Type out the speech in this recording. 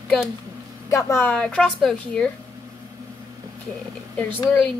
Gun. Got my crossbow here. Okay, there's literally